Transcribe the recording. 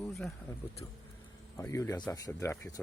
Górze albo tu. O, Julia zawsze drapie.